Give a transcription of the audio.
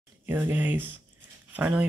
Yo guys, finally.